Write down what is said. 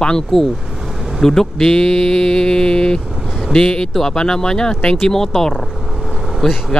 Pangku, duduk di itu apa namanya, tangki motor. Wih,